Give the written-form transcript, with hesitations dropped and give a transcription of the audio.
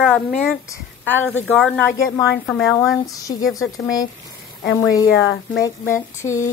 Mint out of the garden. I get mine from Ellenz. She gives it to me, and we make mint tea.